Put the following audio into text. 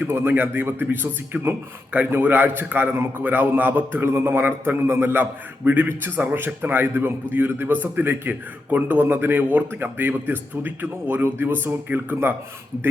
എന്ന് ഞാൻ ദൈവത്തെ വിശ്വസിക്കുന്നു. കഴിഞ്ഞ ഒരാഴ്ചക്കാലം നമുക്ക് വരാവുന്ന ആപത്തുകളിൽ നിന്നും അനർത്ഥങ്ങളിൽ നിന്നെല്ലാം വിടുവിച്ച് സർവശക്തനായ ദൈവം പുതിയൊരു ദിവസത്തിലേക്ക് കൊണ്ടുവന്നതിനെ ഓർത്ത് ഞാൻ ദൈവത്തെ സ്തുതിക്കുന്നു. ഓരോ ദിവസവും കേൾക്കുന്ന.